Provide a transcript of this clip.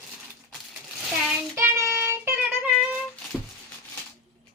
Ton ton.